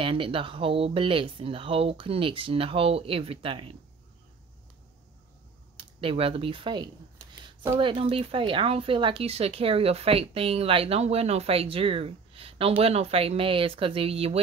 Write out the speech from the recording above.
The whole blessing, the whole connection, the whole everything. They rather be fake. So let them be fake. I don't feel like you should carry a fake thing. Like, don't wear no fake jewelry. Don't wear no fake mask, because if you wear